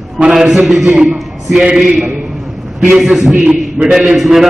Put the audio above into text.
మన additional DG CID TSSP battalions madam.